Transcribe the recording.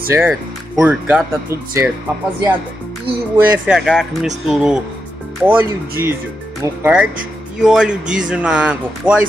Certo? Por cá tá tudo certo. Rapaziada, e o FH que misturou óleo diesel no kart e óleo diesel na água? Quais